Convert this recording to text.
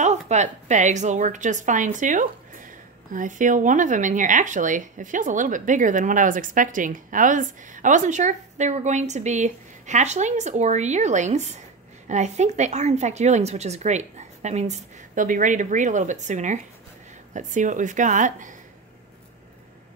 But bags will work just fine too. I feel one of them in here. Actually, it feels a little bit bigger than what I was expecting. I wasn't sure if they were going to be hatchlings or yearlings, and I think they are in fact yearlings, which is great. That means they'll be ready to breed a little bit sooner. Let's see what we've got.